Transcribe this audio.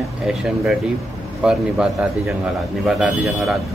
I am ready for निबाताती जंगलात। निबाताती जंगलात।